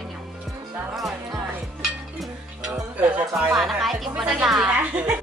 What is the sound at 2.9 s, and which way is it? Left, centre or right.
Music, right.